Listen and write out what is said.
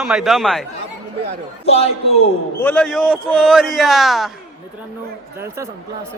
दम आहे, दम आहे. बोलो युफोरिया. मित्रांनो, जलसा संपला. असं.